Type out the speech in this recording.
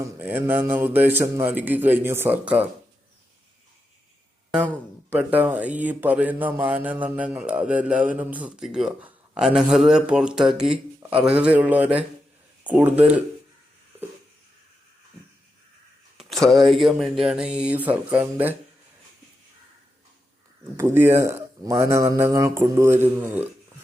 എന്ന നിർദ്ദേശം നൽകി കഴിഞ്ഞു സർക്കാർ. പെട്ട ഈ പറയുന്ന മാനദണ്ഡങ്ങൾ അതെല്ലാവരും ശ്രദ്ധിക്കുക. അനർഹരെ പുറത്താക്കി അർഹതയുള്ളവരെ കൂടുതൽ സഹായിക്കാൻ വേണ്ടിയാണ് ഈ സർക്കാരിന്റെ പുതിയ മാനദണ്ഡങ്ങൾ കൊണ്ടുവരുന്നത്.